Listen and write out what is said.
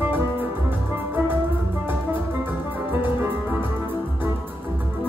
(no speech)